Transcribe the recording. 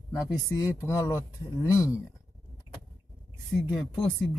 N ap eseye pran lòt liy. Si gen posiblite.